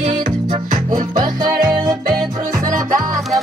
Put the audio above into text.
Un păhărel pentru sănătatea.